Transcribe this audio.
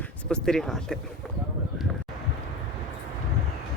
спостерігати.